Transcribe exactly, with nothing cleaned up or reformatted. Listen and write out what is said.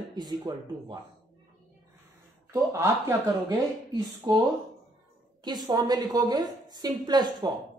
Is equal to one. तो आप क्या करोगे, इसको किस फॉर्म में लिखोगे, सिंपलेस्ट फॉर्म।